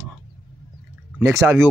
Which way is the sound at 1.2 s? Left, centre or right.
Centre.